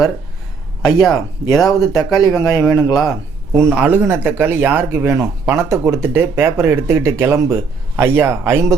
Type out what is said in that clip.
ஐயா, ஏதாவது தக்காளி வெங்காயம் வேணுங்களா? உன் அழுகுன தக்காளி யாருக்கு வேணும்? பணத்தை கொடுத்துட்டு பேப்பரை எடுத்துக்கிட்டு கிளம்பு. ஐயா, 50.